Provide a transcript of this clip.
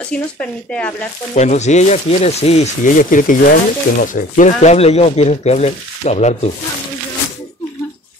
Sí nos permite hablar con ella. Bueno, si ella quiere, sí. Si ella quiere que yo hable, que no sé. ¿Quieres que hable yo o quieres que hable hablar tú?